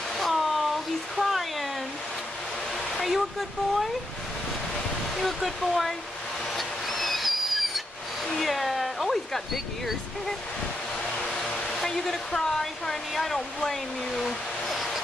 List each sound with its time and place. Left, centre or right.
0.2 s a sound: centre
2.9 s speech: centre
5.1 s speech: centre
6.5 s owl: centre
8.4 s a sound: centre
11.3 s hair dryer: centre
13.1 s speech: centre